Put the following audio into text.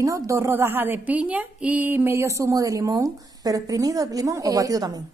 Dos rodajas de piña y medio zumo de limón. ¿Pero exprimido el limón o batido también?